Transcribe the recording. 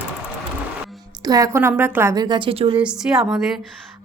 তো এখন আমরা ক্লাবের কাছে চলে এসেছি। আমাদের।